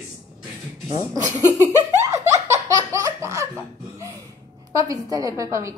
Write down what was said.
¿Ah? Papi, sí está el Peppa.